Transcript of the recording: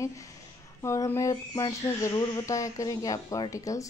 और हमें कमेंट्स में ज़रूर बताया करें कि आपको आर्टिकल्स।